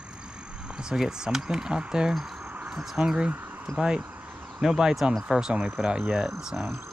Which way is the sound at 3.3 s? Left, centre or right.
Right.